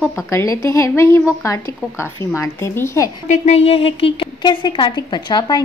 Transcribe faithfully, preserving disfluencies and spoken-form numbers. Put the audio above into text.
को पकड़ लेते हैं, वहीं वो कार्तिक को काफी मारते भी है। देखना यह है कि कैसे कार्तिक बचा पाएंगे।